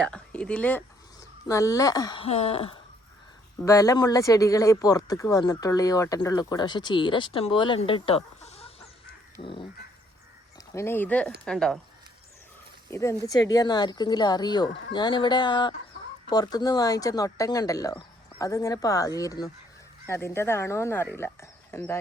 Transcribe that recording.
ഇതിൽ നല്ല ബലമുള്ള ചെടികളെ പുറത്തേക്ക് വന്നിട്ടുള്ളൂ ഈ ഓട്ടന്റെ ഉള്ളിൽ കൂടെ. പക്ഷെ ചീര ഇഷ്ടം പോലെ ഉണ്ട് കേട്ടോ. പിന്നെ ഇത് കണ്ടോ, ഇതെന്ത് ചെടിയാന്ന് ആർക്കെങ്കിലും അറിയോ? ഞാനിവിടെ ആ പുറത്തുനിന്ന് വാങ്ങിച്ച നൊട്ടം കണ്ടല്ലോ, അതിങ്ങനെ പാകിയിരുന്നു. അതിന്റെതാണോ എന്നറിയില്ല. എന്താ.